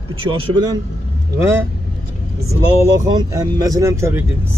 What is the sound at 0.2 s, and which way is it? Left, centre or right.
Speech, right.